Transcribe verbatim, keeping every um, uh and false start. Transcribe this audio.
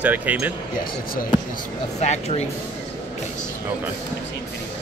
That it came in? Yes, it's a, it's a factory case. Okay.